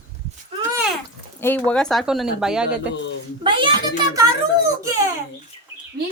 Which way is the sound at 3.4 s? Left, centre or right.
Centre.